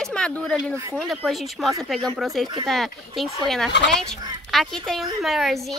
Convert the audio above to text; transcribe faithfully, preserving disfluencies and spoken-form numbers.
Maduro ali no fundo, depois a gente mostra pegando pra vocês que tá, tem folha na frente. Aqui tem uns maiorzinhos.